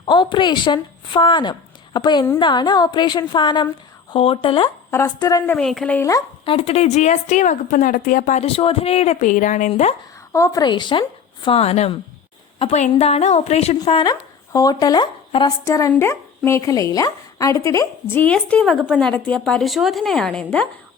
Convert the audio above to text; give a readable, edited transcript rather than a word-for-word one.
Operation ഫാനം. അപ്പോൾ എന്താണ് operation ഫാനം? Hotel restaurant മേഖലയിൽ അടുത്തിടെ GST വകുപ്പ് നടത്തിയ പരിശോധനയുടെ പേരാണെന്ത്? ഓപ്പറേഷൻ ഫാനം. അപ്പോൾ എന്താണ് ഓപ്പറേഷൻ ഫാനം? ഹോട്ടല് റെസ്റ്റോറന്റ് മേഖലയിൽ അടുത്തിടെ GST വകുപ്പ് നടത്തിയ പരിശോധനയാണെന്ത്?